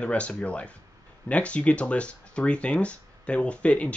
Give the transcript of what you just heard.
The rest of your life. Next, you get to list 3 things that will fit into